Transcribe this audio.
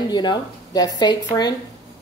You know, that fake friend.